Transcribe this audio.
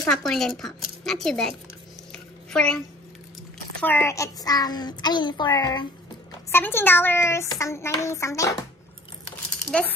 Popcorn didn't pop. Not too bad. For it's I mean for $17 some 90 something. This.